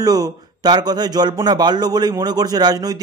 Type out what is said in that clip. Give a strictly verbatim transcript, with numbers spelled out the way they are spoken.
তার কথায় জল্পনা বাড়ল বলেই মনে করছে রাজনৈতিক।